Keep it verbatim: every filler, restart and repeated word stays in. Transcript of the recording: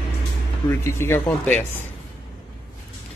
Porque o que que acontece?